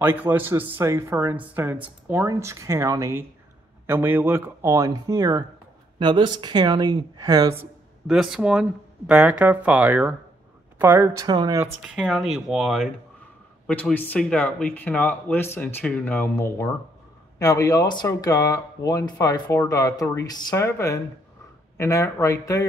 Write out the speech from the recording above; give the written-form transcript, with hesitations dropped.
Like let's just say, for instance, Orange County, and we look on here. Now this county has this one, backup fire, fire toneouts countywide, which we see that we cannot listen to no more. Now we also got 154.37, and that right there.